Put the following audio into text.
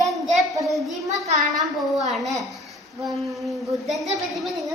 ബുദ്ധന്റെ പ്രതിമ കാണാൻ പോവാണ്. ബുദ്ധന്റെ പ്രതിമ നിങ്ങൾ.